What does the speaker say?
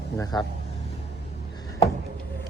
นะครับ